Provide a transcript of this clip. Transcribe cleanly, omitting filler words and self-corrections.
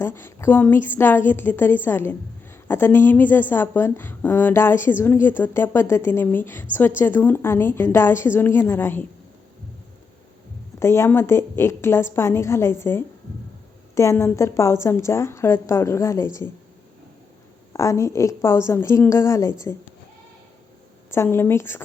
किंवा मिक्स डाळ घेतली तरी चालेल. आता नेहमी जसं आपण डाळ शिजवून घेतो त्या पद्धतीने मी स्वच्छ धुवून आणि डाळ शिजवून घेणार आहे. आता यामध्ये 1 ग्लास पाणी घालायचं आहे. त्यानंतर पाव चमचा हळद पावडर घालायची आणि 1 पाव चमचा हिंग घालायचे. चांगलं मिक्स.